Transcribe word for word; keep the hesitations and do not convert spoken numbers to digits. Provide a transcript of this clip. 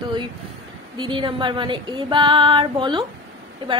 তো ওই দিদি নাম্বার মানে এবার বলো, এবার।